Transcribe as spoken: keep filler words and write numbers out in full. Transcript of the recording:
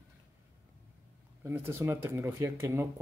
Bueno, esta es una tecnología que no